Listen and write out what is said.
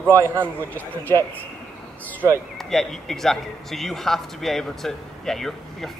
Right hand would just project straight. Yeah, exactly. So you have to be able to, yeah, your